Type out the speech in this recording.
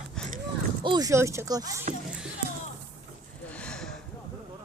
오우, 씨, 잠깐.